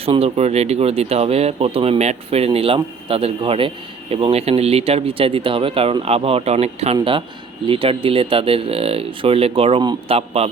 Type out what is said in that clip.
সুন্দর করে রেডি করে দিতে হবে। প্রথমে ম্যাট ফেরে নিলাম তাদের ঘরে এবং এখানে লিটার বিছায় দিতে হবে, কারণ আবহাওয়াটা অনেক ঠান্ডা। লিটার দিলে তাদের শরীরে গরম তাপ পাবে।